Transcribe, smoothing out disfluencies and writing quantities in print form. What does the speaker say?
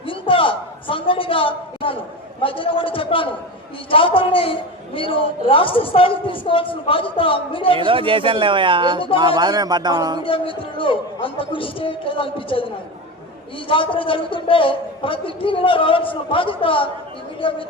ఇంత సందడిగా ఉన్నాను. మధ్యలో కూడా చెప్పాను, ఈ జాతరని మీరు రాష్ట్ర స్థాయికి తీసుకోవాల్సిన బాధ్యత మీడియా ఏదో చేశాను లేవయ్యా, మా బాధ మేము పడ్డాము. మీడియా మిత్రులు అంత కృషి చేయట్లేదు అనిపించేది నాకు. ఈ జాతర జరుగుతుంటే ప్రతి టీవీలో రావాల్సిన బాధ్యత ఈ మీడియా మిత్రులు.